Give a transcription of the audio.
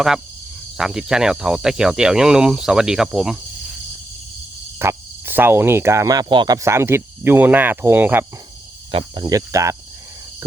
ครับสามทิศ Channel เถ่าแต่เขียวเตี่ยวยังหนุ่มสวัสดีครับผม ครับเศร้านี่กามาพอกับสามทิศอยู่หน้าธงครับ กับบรรยากาศ